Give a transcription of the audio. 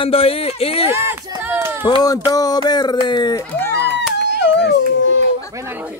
Y punto verde.